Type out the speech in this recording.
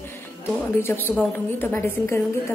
तो अभी जब सुबह उठूंगी तो मेडिसिन करूंगी तब।